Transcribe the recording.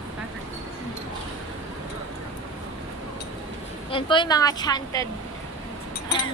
Yan po yung mga chanted.